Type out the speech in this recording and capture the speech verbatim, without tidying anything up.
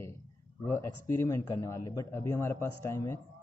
वह एक्सपेरिमेंट करने वाले, बट अभी हमारे पास टाइम है।